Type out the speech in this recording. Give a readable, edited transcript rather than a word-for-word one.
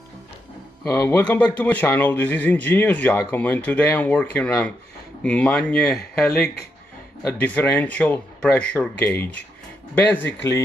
Welcome back to my channel. This is Ingenious Giacomo, and today I'm working on Magnehelic differential pressure gauge. Basically,